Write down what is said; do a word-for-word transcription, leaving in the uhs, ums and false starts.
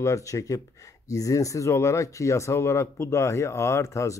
Çekip izinsiz olarak, ki yasal olarak bu dahi ağır tazminat.